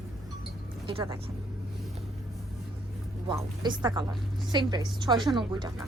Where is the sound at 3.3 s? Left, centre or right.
Centre.